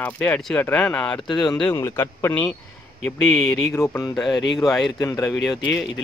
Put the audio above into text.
அப்படியே அடித்து காட்டுறேன். நான் அடுத்தது வந்து உங்களுக்கு கட் பண்ணி எப்படி ரீக்ரோ ஆயிருக்குன்ற வீடியோத்தையும்.